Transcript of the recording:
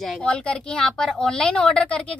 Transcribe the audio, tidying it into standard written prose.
Call करके यहाँ पर ऑनलाइन ऑर्डर करके।